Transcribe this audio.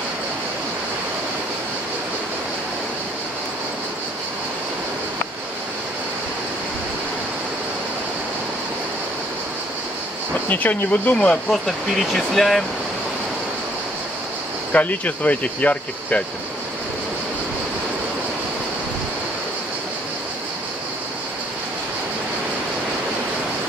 Вот ничего не выдумывая, просто перечисляем количество этих ярких пятен.